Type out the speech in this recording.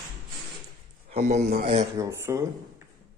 Hamamla ayaq yolsu.